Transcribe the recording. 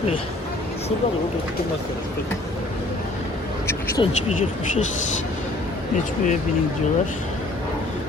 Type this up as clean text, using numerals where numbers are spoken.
Şurada da orada tutulmaz. Çıkıştan çıkacakmışız. Metroya binin diyorlar.